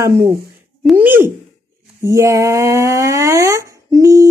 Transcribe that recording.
مو مي يا مي.